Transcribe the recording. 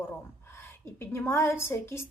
І піднімаються якісь.